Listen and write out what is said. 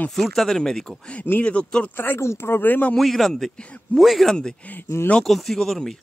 Consulta del médico. Mire, doctor, traigo un problema muy grande, muy grande. No consigo dormir.